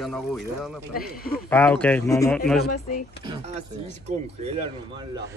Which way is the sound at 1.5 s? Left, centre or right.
Centre.